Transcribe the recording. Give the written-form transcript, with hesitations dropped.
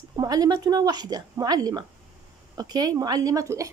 معلمتنا واحدة، معلمة. Okay، معلمة.